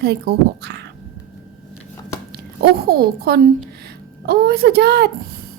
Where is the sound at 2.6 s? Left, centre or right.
Right.